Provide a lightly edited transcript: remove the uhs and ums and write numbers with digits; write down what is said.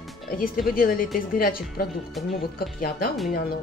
Если вы делали это из горячих продуктов, ну вот как я, да, у меня оно